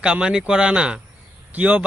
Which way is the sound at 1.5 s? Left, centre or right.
Right.